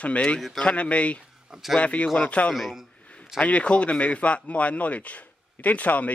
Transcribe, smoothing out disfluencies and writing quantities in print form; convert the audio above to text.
To me, telling me whatever you want to tell me. And you recording me without my knowledge. You didn't tell me.